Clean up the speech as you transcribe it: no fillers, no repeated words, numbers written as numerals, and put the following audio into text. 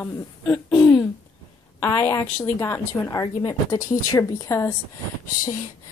I actually got into an argument with the teacher because she